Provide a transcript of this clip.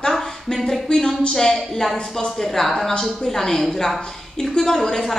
Mentre qui non c'è la risposta errata, ma c'è quella neutra, il cui valore sarà